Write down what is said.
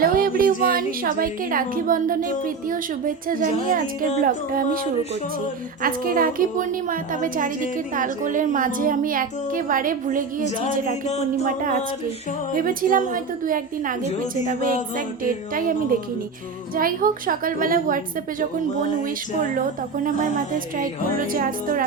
Hello everyone, সবাইকে রাখি বন্ধনের প্রীতি ও শুভেচ্ছা জানিয়ে আজকের ব্লগটা আমি শুরু করছি। আজকে রাখি পূর্ণিমা, তবে চারিদিকের তালগোলের মাঝে আমি একেবারে ভুলে গিয়েছি যে রাখি পূর্ণিমাটা আজকেই। ভেবেছিলাম হয়তো দু একদিন আগে পিছে, তবে এক্স্যাক্ট ডেটটাই আমি দেখিনি। যাই হোক, সকালবেলা হোয়াটসঅ্যাপে যখন বোন উইশ করলো তখন আমার মাথায় স্ট্রাইক করলো যে আজ তো।